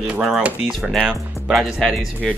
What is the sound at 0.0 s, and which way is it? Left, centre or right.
Speech, centre.